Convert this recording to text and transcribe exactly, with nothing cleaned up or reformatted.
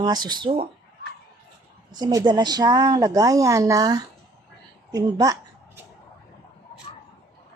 Mga suso. Kasi may dala siyang lagayan na timba.